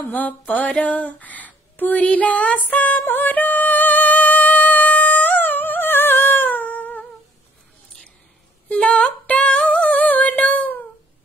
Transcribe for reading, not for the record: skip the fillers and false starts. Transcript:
ପର ପୁରିଲା ଆଶା ମୋର। ଲକଡାଉନ।